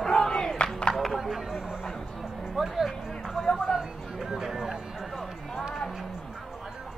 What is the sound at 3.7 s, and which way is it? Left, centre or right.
Music, centre.